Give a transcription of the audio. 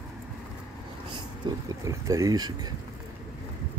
Столько тракторишек.